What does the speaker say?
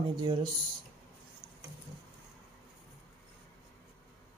Ediyoruz.